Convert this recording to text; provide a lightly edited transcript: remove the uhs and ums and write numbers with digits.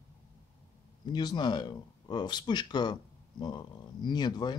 Не знаю, вспышка не двойная.